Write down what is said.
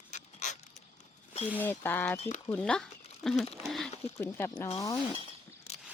ที่เมตตาพี่ขุนเนาะ พี่ขุนกับน้อง